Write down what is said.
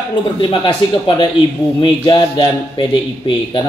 Perlu berterima kasih kepada Ibu Mega dan PDIP karena